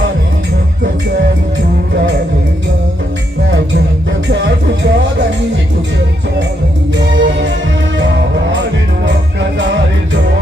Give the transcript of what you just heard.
ఒక్కసారి చూడాలయ్యా, నా గుండె చాటు బాధ నీకు తెల్చాలయ్యా. బాబా నిన్ను ఒక్కసారి.